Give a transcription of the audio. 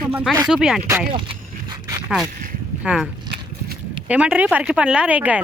అంటే చూపి ఆంటీ కాయ. ఏమంటారు ఇవి? పరికి పండ్లా, రేగ్గాయలు?